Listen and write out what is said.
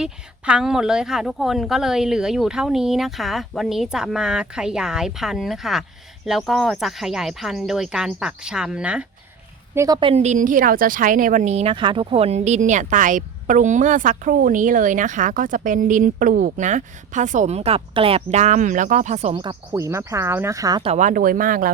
พังหมดเลยค่ะทุกคนก็เลยเหลืออยู่เท่านี้นะคะ วันนี้จะมาขยายพันธุ์ค่ะ แล้วก็จะขยายพันธุ์โดยการปักชำนะ นี่ก็เป็นดินที่เราจะใช้ในวันนี้นะคะ ทุกคนดินเนี่ยต่ายปรุงเมื่อสักครู่นี้เลยนะคะ ก็จะเป็นดินปลูกนะ ผสมกับแกลบดำแล้วก็ผสมกับขุยมะพร้าวนะคะ แต่ว่าโดยมากแล้ว